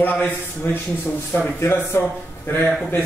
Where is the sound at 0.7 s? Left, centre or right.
Left.